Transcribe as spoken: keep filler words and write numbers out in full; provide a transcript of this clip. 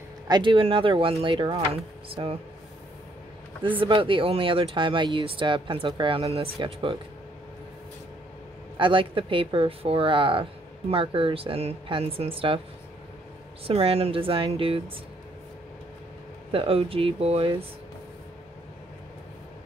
I do another one later on, so this is about the only other time I used a pencil crayon in this sketchbook. I like the paper for uh, markers and pens and stuff. Some random design dudes. The O G boys.